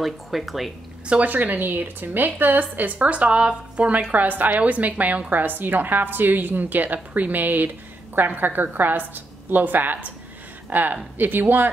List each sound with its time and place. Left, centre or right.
0.0 s speech: centre
1.0 s a woman's voice: right
1.3 s a woman's voice: right
3.0 s a woman's voice: right